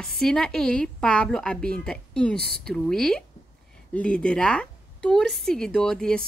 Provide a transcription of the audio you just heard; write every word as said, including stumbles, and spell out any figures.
Asina ei Pablo a bin ta instruí, liderá tur siguidó di.